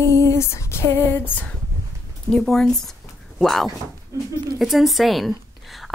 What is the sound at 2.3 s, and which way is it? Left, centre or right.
A woman's voice, centre.